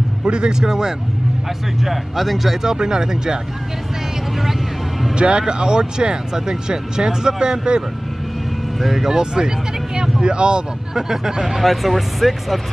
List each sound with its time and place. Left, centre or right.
0.2 s speech: right
1.8 s speech: centre
2.6 s speech: right
5.1 s speech: right
8.8 s speech: centre
9.1 s speech: right
11.0 s speech: centre
11.6 s speech: centre